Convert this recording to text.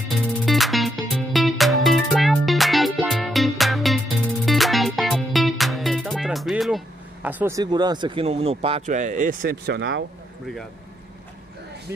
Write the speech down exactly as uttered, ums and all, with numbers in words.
Estamos tranquilo. A sua segurança aqui no, no pátio é excepcional. Obrigado.